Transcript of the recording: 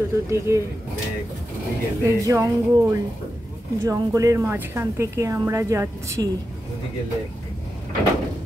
চতুর্দিকে জঙ্গল, জঙ্গলের মাঝখান থেকে আমরা যাচ্ছি। দুদিকে লেক।